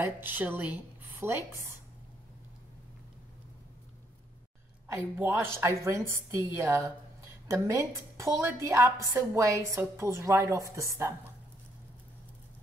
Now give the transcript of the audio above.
Red chili flakes. I rinse the mint, pull it the opposite way so it pulls right off the stem.